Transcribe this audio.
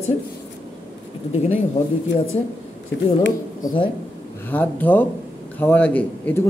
একটু দেখে নেই হ দিয়ে কী আছে, সেটি হলো কোথায় হাত ধোও খাওয়ার আগে, এটুকু।